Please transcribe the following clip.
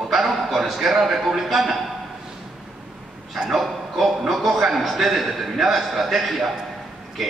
Votaron con Esquerra Republicana. O sea, no cojan ustedes determinada estrategia que